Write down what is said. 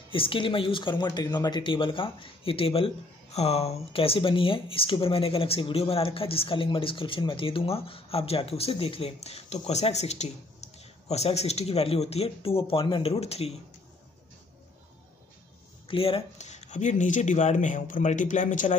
इसके लिए मैं यूज़ करूँगा ट्रिग्नोमेट्रिक टेबल का। ये टेबल कैसे बनी है इसके ऊपर मैंने एक अलग से वीडियो बना रखा है जिसका लिंक मैं डिस्क्रिप्शन में दे दूंगा, आप जाके उसे देख लें। तो कोसेक 60 की वैल्यू होती है 2 अपॉन में √3। क्लियर है। अब ये नीचे डिवाइड में है, ऊपर मल्टीप्लाई में चला।